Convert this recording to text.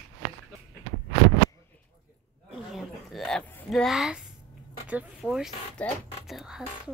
And the fourth step, the last.